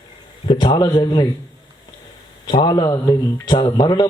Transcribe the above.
ఇంకా చాలా జరిగినాయి. చాలా నేను మరణం.